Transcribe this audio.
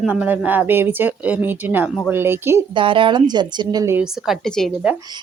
നമ്മൾ വേവിച്ച മീറ്റിന് മുകളിലേക്ക് ധാരാളം ജർജീറിന്റെ ലീവ്സ് കട്ട് ചെയ്തിടുക.